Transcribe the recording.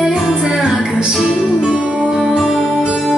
亮在那颗心窝。